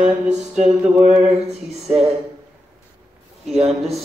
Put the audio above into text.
Understood the words he said. He understood.